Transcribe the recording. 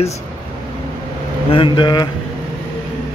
And